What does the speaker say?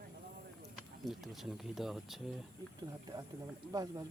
দেখতে পাচ্ছেন ঘি দেওয়া হচ্ছে। একটু হাতে হাতে বাস বাস।